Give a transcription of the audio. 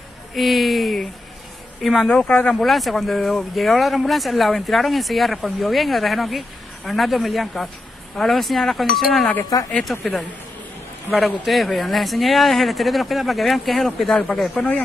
Y mandó a buscar otra ambulancia. Cuando llegó la otra ambulancia, la ventilaron y enseguida respondió bien y la trajeron aquí a Arnaldo Milián Castro. Ahora les voy a enseñar las condiciones en las que está este hospital, para que ustedes vean. Les enseñé ya desde el exterior del hospital para que vean qué es el hospital, para que después no digan.